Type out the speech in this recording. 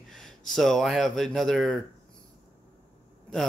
So I have another